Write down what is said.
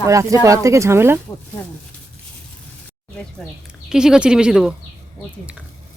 রাত্রে করার থেকে ঝামেলা। করতে হবে বেশ করে। কিসি করে চিনি বেশি দেবো? উচিত।